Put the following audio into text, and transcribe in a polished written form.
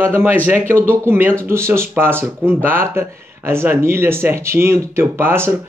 Nada mais é que é o documento dos seus pássaros, com data, as anilhas certinho do teu pássaro.